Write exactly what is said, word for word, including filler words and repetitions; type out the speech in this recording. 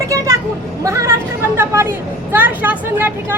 टाकून महाराष्ट्र बंद पाडील जर शासन या ठिकाणी.